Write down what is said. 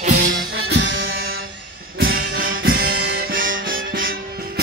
(no speech)